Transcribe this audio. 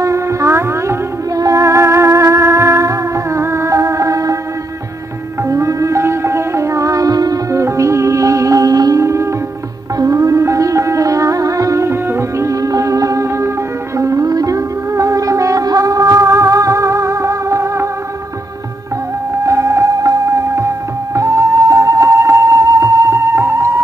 আগে যা। কোন কি খেয়ালি কবি, কোন কি খেয়ালি কবি, সুদূৰ মেঘ।